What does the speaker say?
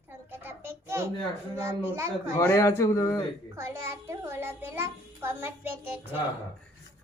সংখ্যাটা পেকে ঘরে আছে হুলো। ঘরে আছে হলো বেলা কমাট পেতেছে। হ্যাঁ হ্যাঁ।